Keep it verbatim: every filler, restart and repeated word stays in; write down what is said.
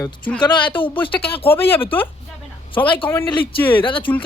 চুলকানো এত অভ্যেসটা কে- কবে যাবে তোর? যাবে না। সবাই কমেন্টে লিখছে দাদা চুলকা।